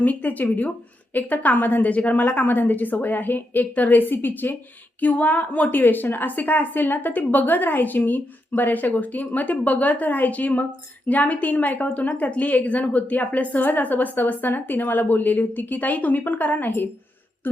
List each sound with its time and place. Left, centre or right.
0.0 s a woman's voice: left